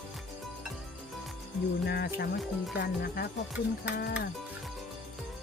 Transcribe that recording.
อยู่นาสามัคคีกันนะคะ ขอบคุณค่ะ